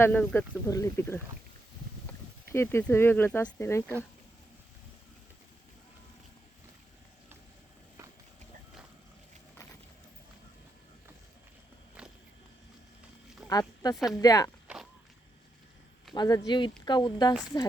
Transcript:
गच्च भरले तिकडं. शेतीचं वेगळंच असते नाही का? आत्ता सध्या माझा जीव इतका उदास झाला.